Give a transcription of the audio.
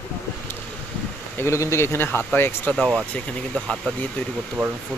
এগুলো কিন্তু এখানে হাতা এক্সট্রা দেওয়া আছে, এখানে কিন্তু হাতা দিয়ে তৈরি করতে পারবেন। ফুল।